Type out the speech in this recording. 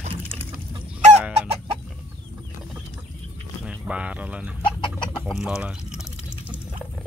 ច្រើននេះបាដល់ហើយនេះធំដល់ហើយ។